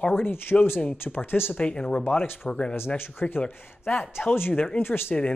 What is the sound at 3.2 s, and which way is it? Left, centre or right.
Speech, left.